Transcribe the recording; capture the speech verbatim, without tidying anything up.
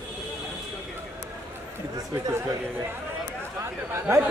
दूसरे किसका केक है?